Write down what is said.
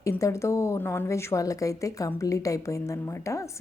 ఇంతటితో non veg వాళ్ళకైతే complete అయిపోయిందనమాట.